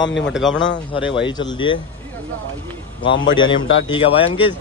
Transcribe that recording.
काम निमट गया अपना, सारे भाई चल दिए, काम बढ़िया निपटा। ठीक है भाई अंकित।